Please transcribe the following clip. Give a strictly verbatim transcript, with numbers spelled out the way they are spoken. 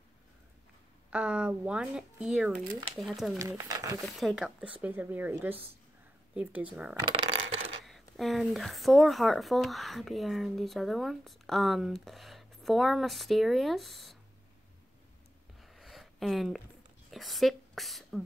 Uh, one Eerie. They had to make, they could take up the space of Eerie. Just leave Dismarelda. And four Heartful, Happy Air, and these other ones. Um, four Mysterious. And six.